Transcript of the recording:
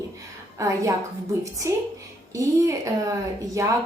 Як вбивці і як